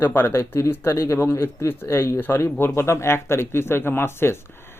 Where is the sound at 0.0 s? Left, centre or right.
Left.